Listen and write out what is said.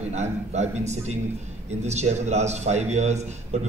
I've been sitting in this chair for the last 5 years, but